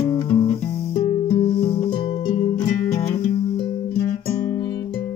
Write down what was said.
(no speech)